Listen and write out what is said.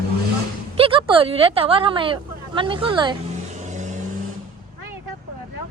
พี่ก็เปิดอยู่ด้วยแต่ว่าทำไมมันไม่ขึ้นเลย ไม่ถ้าเปิดแล้ว